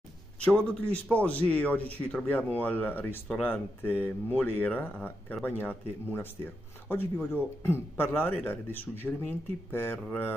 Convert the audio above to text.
Ciao a tutti gli sposi, oggi ci troviamo al ristorante Molera a Garbagnate Monastero. Oggi vi voglio parlare e dare dei suggerimenti per